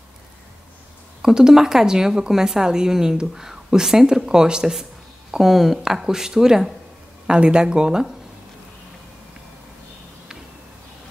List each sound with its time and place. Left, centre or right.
1.2 s speech: centre